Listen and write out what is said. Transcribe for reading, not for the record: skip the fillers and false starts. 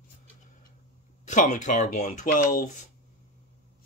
Common card 112.